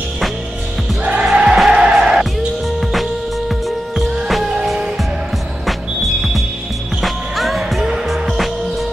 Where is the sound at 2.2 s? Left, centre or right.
Centre.